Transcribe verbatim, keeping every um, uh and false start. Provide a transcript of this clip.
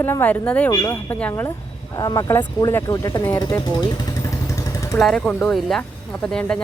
എല്ലാം വരുന്നതേ ഉള്ളൂ. അപ്പം ഞങ്ങൾ മക്കളെ സ്കൂളിലൊക്കെ വിട്ടിട്ട് നേരത്തെ പോയി, പിള്ളേരെ കൊണ്ടുപോയില്ല. അപ്പോൾ ദേണ്ട.